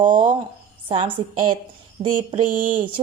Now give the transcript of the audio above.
ง 31 ดีปลี